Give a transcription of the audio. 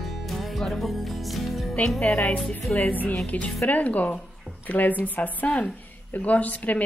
Agora eu vou temperar esse filezinho aqui de frango, ó. Filezinho sassami. Eu gosto de espremer.